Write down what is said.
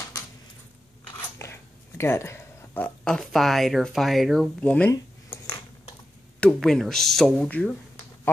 We got a fighter woman. The Winter Soldier.